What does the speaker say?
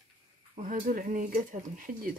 وهادو العنيقات هادو نحيد.